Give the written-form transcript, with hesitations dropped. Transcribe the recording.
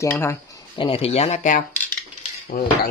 Chang thôi. Cái này thì giá nó cao. Mọi người cận.